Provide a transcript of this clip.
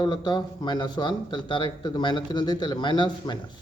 বলতো? -1। তাহলে তার একটা মাইনাস চিহ্ন দিই, তাহলে মাইনাস মাইনাস।